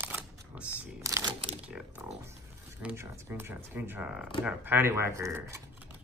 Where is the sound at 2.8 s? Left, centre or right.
Centre.